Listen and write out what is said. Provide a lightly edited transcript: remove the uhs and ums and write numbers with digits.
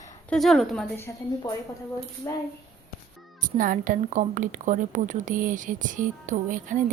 তো চলো, তোমাদের সাথে আমি পরে কথা বলছি, বাই। স্নান টান কমপ্লিট করে পুজো দিয়ে এসেছি। তো এখানে।